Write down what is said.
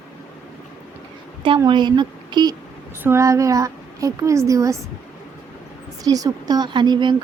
त्यामुळे नक्की 16 वेळा 21 दिवस श्रीसुक्त आणि.